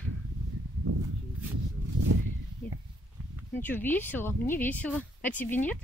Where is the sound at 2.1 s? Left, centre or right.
Right.